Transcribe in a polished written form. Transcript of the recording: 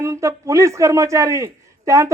त्यानंतर पोलीस कर्मचारी, त्यानंतर.